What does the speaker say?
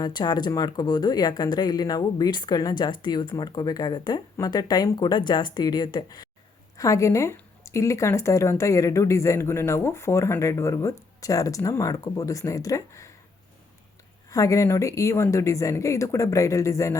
Charge ಮಾಡ್ಕೋಬೋದು. ಯಾಕಂದರೆ ಇಲ್ಲಿ ನಾವು ಬೀಡ್ಸ್ಗಳನ್ನ ಜಾಸ್ತಿ ಯೂಸ್ ಮಾಡ್ಕೋಬೇಕಾಗತ್ತೆ ಮತ್ತು ಟೈಮ್ ಕೂಡ ಜಾಸ್ತಿ ಹಿಡಿಯುತ್ತೆ. ಹಾಗೆಯೇ ಇಲ್ಲಿ ಕಾಣಿಸ್ತಾ ಇರುವಂಥ ಎರಡು ಡಿಸೈನ್ಗೂ ನಾವು 400ವರೆಗೂ ಚಾರ್ಜ್ನ ಮಾಡ್ಕೋಬೋದು ಸ್ನೇಹಿತರೆ. ಹಾಗೆಯೇ ನೋಡಿ, ಈ ಒಂದು ಡಿಸೈನ್ಗೆ, ಇದು ಕೂಡ ಬ್ರೈಡಲ್ ಡಿಸೈನ್.